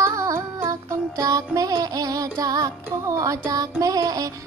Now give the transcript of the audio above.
กต้องจากแม่จากพ่อจากแม่